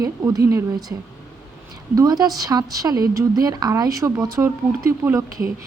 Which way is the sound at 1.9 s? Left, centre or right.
Right.